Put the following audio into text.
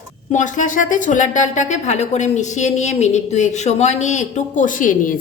মশলার সাথে ছোলার ডালটাকে ভালো করে মিশিয়ে নিয়ে মিনিট দুয়েক সময় নিয়ে একটু কষিয়ে নিয়েছি।